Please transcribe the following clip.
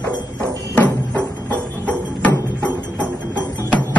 (no speech)